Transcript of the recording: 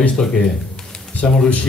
Visto che siamo riusciti.